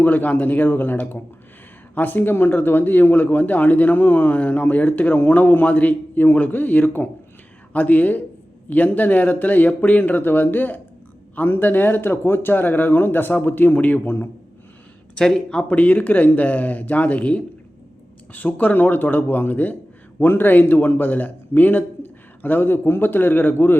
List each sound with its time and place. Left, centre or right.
0.0 s speech: left
15.2 s speech: centre
15.6 s a man's voice: left